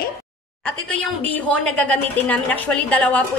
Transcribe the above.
At ito yung bihon na gagamitin namin. Actually, dalawa po.